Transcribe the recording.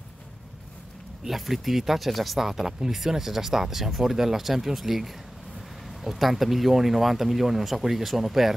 L'afflittività c'è già stata, la punizione c'è già stata, siamo fuori dalla Champions League, 80 milioni, 90 milioni, non so quelli che sono persi.